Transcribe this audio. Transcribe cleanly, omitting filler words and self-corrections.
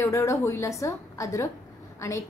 एवढं एवढं होईल असं अद्रक आणि एक.